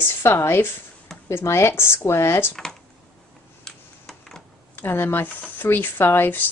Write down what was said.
5 with my x squared and then my 3 fives.